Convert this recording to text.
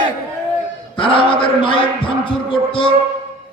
তারা আমাদের মাইক ভাঙচুর করত।